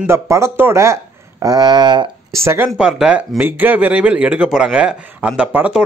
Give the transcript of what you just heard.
இந்த படத்தோட செகண்ட் பார்ட்டை மிக விரைவில் எடுக்க போகிறாங்க. அந்த படத்தோட